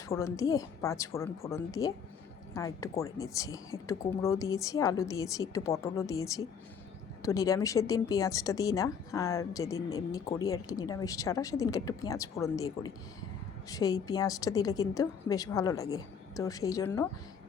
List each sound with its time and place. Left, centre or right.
0.1 s speech: centre